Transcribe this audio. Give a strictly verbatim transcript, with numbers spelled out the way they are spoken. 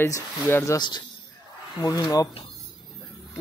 We are just moving up.